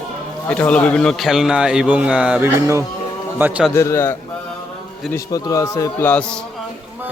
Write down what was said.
এটা হলো বিভিন্ন খেলনা এবং বিভিন্ন বাচ্চাদের জিনিসপত্র আছে, প্লাস।